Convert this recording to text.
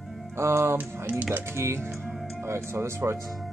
I need that key. Alright, so this part.